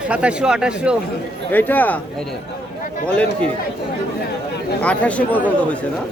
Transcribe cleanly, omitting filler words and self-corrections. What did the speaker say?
2700 2800। এটা বলেন কি 2800 পর্যন্ত হয়েছে না?